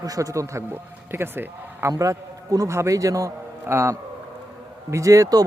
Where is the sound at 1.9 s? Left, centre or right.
Right.